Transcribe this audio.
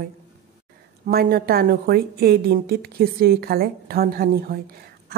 মান্যতা অনুসৰি এই দিনটিত খিচিৰি খালে ধন হানি হয়।